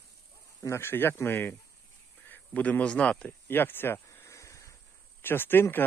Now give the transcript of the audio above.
Інакше як ми будемо знати, як ця частинка